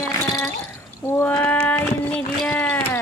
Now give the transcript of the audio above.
Wah, ini dia.